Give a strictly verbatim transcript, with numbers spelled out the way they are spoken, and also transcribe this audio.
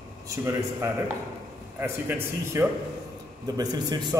Sugar is added. As you can see here, the basil seeds.